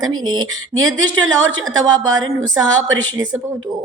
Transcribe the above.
ಮೇಲೆ ನಿರ್ದಿಷ್ಟ ಲಾಡ್ಜ್ ಅಥವಾ ಬಾರ್ ಅನ್ನು ಸಹ ಪರಿಶೀಲಿಸಬಹುದು.